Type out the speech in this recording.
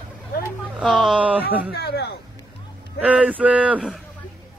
Oh. Hey, Sam.